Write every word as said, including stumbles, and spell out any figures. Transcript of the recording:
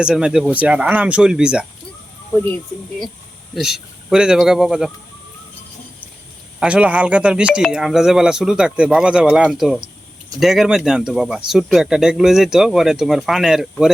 এর মধ্যে পড়ছে আর আনাম শৈল ভিজা। ইস, পড়ে যাবো গা বাবা, যাও। আসলে হালকা তার বৃষ্টি, আমরা যে বেলা শুরু থাকতে বাবা যা বেলা আনতো, ডেগের মধ্যে আনতো বাবা, ছোট্ট একটা ডেক লয়ে যেত, পরে তোমার ফানের ঘরে।